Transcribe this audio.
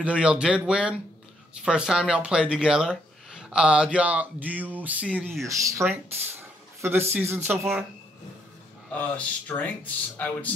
Though y'all did win, it's the first time y'all played together. Do you see any of your strengths for this season so far? Strengths, I would